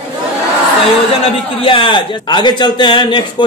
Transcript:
संयोजन अभिक्रिया है। आगे चलते हैं नेक्स्ट।